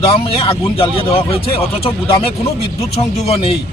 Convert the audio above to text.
গুদামে আগুন জ্বালিয়ে দেওয়া হয়েছে, অথচ গুদামে কোনো বিদ্যুৎ সংযোগও নেই।